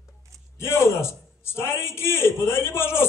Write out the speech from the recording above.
Где у нас? Старенький, подойди, пожалуйста.